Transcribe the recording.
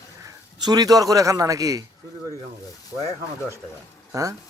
চুরি তো আর করে খান না নাকি? চুরি করে খামো, কয়ে খামো 10 টাকা। হ্যাঁ।